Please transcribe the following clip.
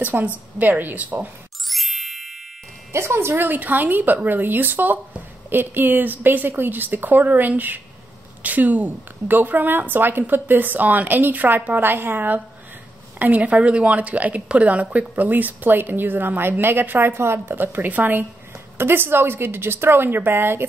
This one's very useful. This one's really tiny, but really useful. It is basically just a 1/4 inch to GoPro mount, so I can put this on any tripod I have. I mean, if I really wanted to, I could put it on a quick release plate and use it on my mega tripod. That'd look pretty funny. But this is always good to just throw in your bag.